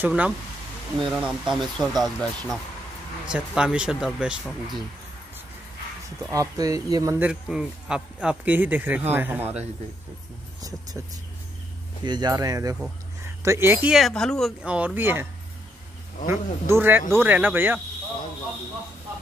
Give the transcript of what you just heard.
शुभ नाम? मेरा नाम तामेश्वर दास वैष्णव। अच्छा, तामेश्वर दास वैष्णव जी। तो आप ये मंदिर आपके ही देख रेख में है? हमारा ही देख रेख में। अच्छा अच्छा अच्छा, ये जा रहे हैं देखो। तो एक ही है भालू और भी है? दूर रहना भैया।